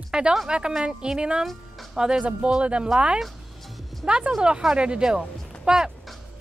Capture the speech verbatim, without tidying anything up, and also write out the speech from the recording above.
I don't recommend eating them while there's a bowl of them live. That's a little harder to do, but.